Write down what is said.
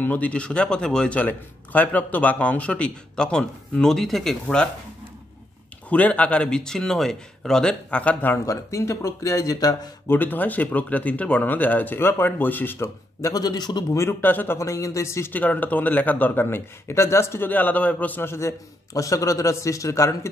নদীটি সোজা পথে বয়ে চলে। ক্ষয়প্রাপ্ত বাঁকা অংশটি তখন নদী থেকে ঘোড়ার খুরের আকারে বিচ্ছিন্ন হয়ে হ্রদের আকার ধারণ করে। তিনটে প্রক্রিয়ায় যেটা গঠিত হয় সেই প্রক্রিয়া তিনটের বর্ণনা দেওয়া হয়েছে। এবার পয়েন্ট বৈশিষ্ট্য। দেখো, যদি শুধু ভূমিরূপটা আসে তখন কিন্তু এই সৃষ্টি কারণটা তোমাদের লেখার দরকার নেই। এটা জাস্ট যদি আলাদাভাবে প্রশ্ন আসে যে অশ্বক্রান্ত হ্রদ সৃষ্টির কারণ কি,